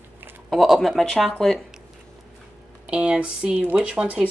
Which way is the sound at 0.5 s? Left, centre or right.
Centre.